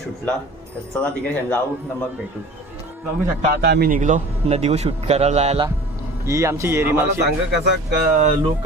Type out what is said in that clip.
शूटला. तर चला, तिकडे जाऊ ना, मग भेटू. बघू शकता, आता आम्ही निघलो नदीवर शूट करायला जायला. ही आमची येरी मावशी. सांगा कसा लुक.